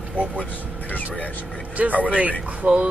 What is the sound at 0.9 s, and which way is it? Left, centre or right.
Speech, left.